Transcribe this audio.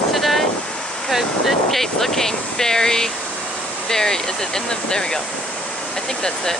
Today, because this gate's looking very, very, is it in the, there we go. I think that's it.